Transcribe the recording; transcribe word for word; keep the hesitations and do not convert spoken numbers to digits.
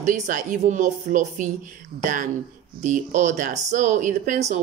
These are even more fluffy than the others. So it depends on.